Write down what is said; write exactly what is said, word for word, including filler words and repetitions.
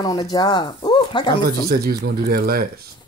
On the job. Ooh, I got me some. I thought you said you was gonna do that last.